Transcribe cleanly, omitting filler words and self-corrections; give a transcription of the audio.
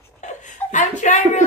I'm trying really.